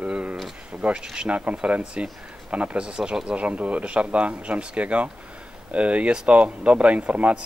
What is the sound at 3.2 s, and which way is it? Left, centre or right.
Speech, right.